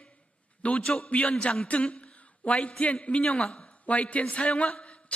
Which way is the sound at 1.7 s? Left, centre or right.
Left.